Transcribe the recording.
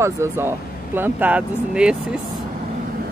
Rosas, ó, plantados nesses.